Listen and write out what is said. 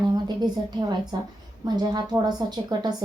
पाण्यामध्ये भिजत ठेवायचा, म्हणजे हा थोडासा चिकट असेल.